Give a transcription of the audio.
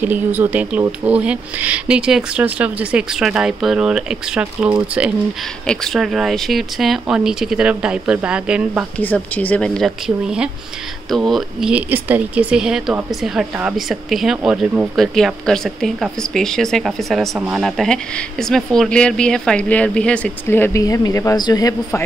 के लिए यूज़ होते हैं क्लोथ वो है। नीचे एक्स्ट्रा स्टफ जैसे एक्स्ट्रा डायपर और extra clothes and extra dry sheets हैं और नीचे की तरफ diaper bag and बाकी सब चीज़ें मैंने रखी हुई हैं। तो ये इस तरीके से है, तो आप इसे हटा भी सकते हैं और रिमूव करके आप कर सकते हैं। काफ़ी स्पेशियस है, काफ़ी सारा सामान आता है। इसमें 4 लेयर भी है, 5 लेयर भी है, 6 लेयर भी है। मेरे पास जो है वो 5